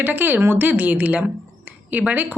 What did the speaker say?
এটাকে এর মধ্যে দিয়ে দিলাম। এবারে।